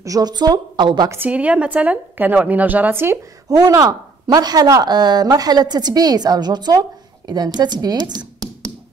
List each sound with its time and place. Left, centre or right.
0.0 s a woman's voice: right
1.1 s a woman's voice: right
3.4 s a woman's voice: right